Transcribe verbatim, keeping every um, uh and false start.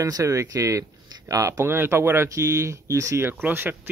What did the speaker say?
De que uh, pongan el power aquí y si el clutch se activa.